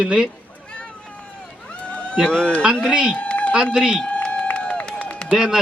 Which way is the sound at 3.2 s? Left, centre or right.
Left.